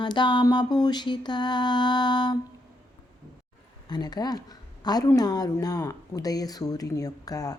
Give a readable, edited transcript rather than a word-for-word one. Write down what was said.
దామభూషిత. అనగా అరుణారుణ ఉదయ సూర్యుని యొక్క.